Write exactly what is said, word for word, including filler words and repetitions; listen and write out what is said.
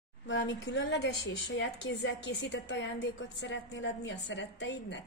Valami különleges és saját kézzel készített ajándékot szeretnél adni a szeretteidnek?